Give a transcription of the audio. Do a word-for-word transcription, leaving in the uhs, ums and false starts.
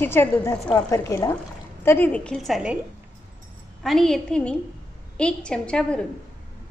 दुधाचा वापर केला तरी देखील चालेल. आणि येथे मी एक चमचा भरून.